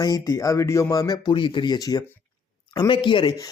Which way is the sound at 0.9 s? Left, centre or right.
Left.